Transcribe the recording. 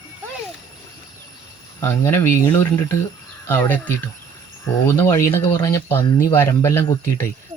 അങ്ങനെ വീണുരുണ്ടിട്ട് അവിടെ എത്തിയിട്ടു. പോകുന്ന വഴിയെന്നൊക്കെ പറഞ്ഞു കഴിഞ്ഞാൽ പന്നി വരമ്പെല്ലാം കുത്തിയിട്ടേ.